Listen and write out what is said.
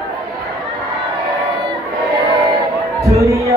Turi.